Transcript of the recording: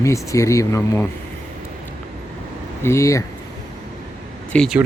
Місті Рівному. І цій тюрмі.